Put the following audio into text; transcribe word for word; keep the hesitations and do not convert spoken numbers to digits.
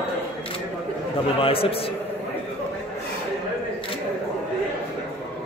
Double biceps.